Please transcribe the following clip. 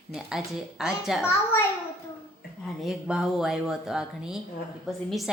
ને આજે આ હા, ને એક બાવો આવ્યો હતો આઘણી. પછી મિસા.